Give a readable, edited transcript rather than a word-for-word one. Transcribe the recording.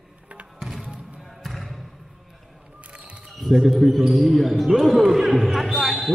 Second free throw ni Ian. No good.